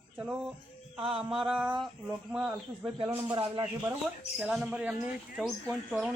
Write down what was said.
ચલો, આ અમારા બ્લોકમાં અલ્પેશભાઈ પહેલો નંબર આવેલા છે, બરાબર? પહેલા નંબર એમની 14.94.